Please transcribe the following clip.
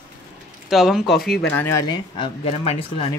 तो अब हम कॉफ़ी बनाने वाले हैं। अब गर्म पानी इसको लाने।